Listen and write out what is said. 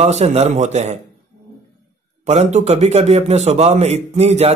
से नर्म होते हैं, परंतु कभी कभी अपने स्वभाव में इतनी ज्यादा।